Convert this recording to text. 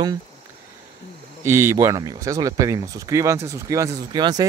Y bueno, amigos, eso les pedimos. Suscríbanse, suscríbanse, suscríbanse.